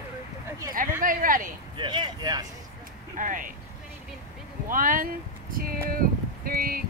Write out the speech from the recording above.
Everybody ready? Yes. Yes. All right. 1, 2, 3.